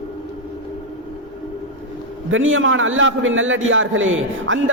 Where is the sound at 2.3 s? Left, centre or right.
Right.